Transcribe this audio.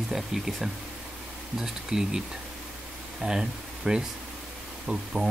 The application, just click it and press open.